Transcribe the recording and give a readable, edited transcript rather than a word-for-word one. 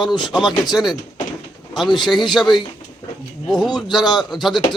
মানুষ আমাকে চেনেন। আমি সেই হিসাবেই বহু যাদের।